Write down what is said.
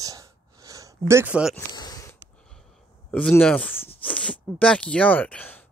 Bigfoot is in the backyard.